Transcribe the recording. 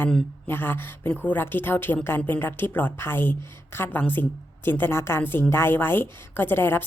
นะคะ เป็นคู่รักที่เท่าเทียมกัน เป็นรักที่ปลอดภัย คาดหวังสิ่งจินตนาการสิ่งใดไว้ ก็จะได้รับ